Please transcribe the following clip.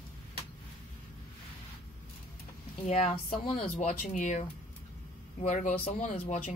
Yeah, someone is watching you. Virgo, someone is watching.